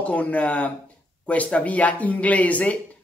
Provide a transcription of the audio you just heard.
Con questa via inglese.